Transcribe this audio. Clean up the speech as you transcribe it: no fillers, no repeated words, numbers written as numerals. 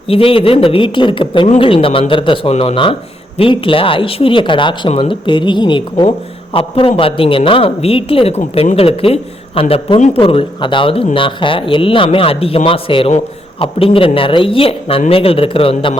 இதே இது இந்த வீட்டில் இருக்க பெண்கள் இந்த மந்திரத்தை சொன்னோன்னா வீட்டில் ஐஸ்வர்ய கடாட்சம் வந்து பெருகி நிற்கும். அப்புறம் பார்த்திங்கன்னா வீட்டில் இருக்கும் பெண்களுக்கு அந்த பொன் பொருள், அதாவது நகை எல்லாமே அதிகமாக சேரும். அப்படிங்கிற நிறைய நன்மைகள் இருக்கிற இந்த.